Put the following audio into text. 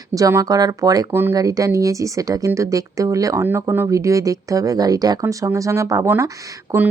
জমা করার পরে কোন গাড়িটা নিয়েছি সেটা কিন্তু দেখতে হলে অন্য কোনো ভিডিওয় দেখতে হবে। গাড়িটা এখন সঙ্গে সঙ্গে পাবো না, কোন।